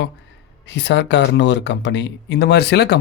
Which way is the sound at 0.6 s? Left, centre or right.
Left.